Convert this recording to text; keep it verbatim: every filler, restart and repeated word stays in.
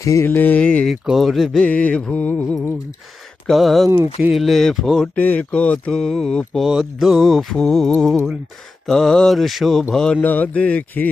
করবে ভুল। কাঙ্কিলে ফোটে কত পদ্ম ফুল, তার শোভা না দেখি।